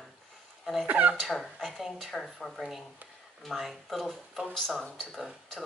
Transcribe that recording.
And I thanked her. I thanked her for bringing my little folk song to the